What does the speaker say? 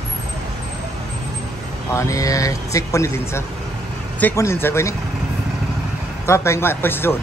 अनि चेक पनि लिन्छ, चेक पनि लिन्छ है बहिनी। तर ब्याङ्कमा पैसा चाहिँ।